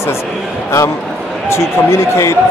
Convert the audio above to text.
To communicate.